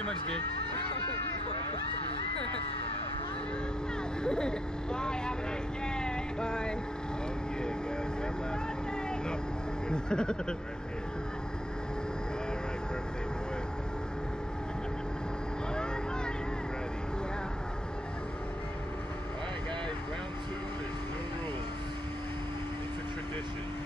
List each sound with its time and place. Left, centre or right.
4.2 s speech: left
5.9 s vehicle: left
9.8 s speech: left